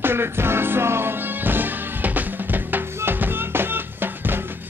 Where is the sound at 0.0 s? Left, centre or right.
Right.